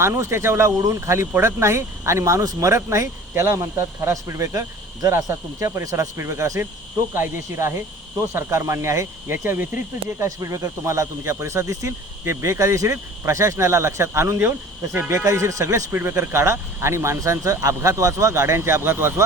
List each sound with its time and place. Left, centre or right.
0.0 s speech: right
10.2 s speech: right
15.2 s speech: right
15.9 s speech: right